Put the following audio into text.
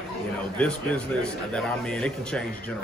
You know, this business that I'm in, it can change generations.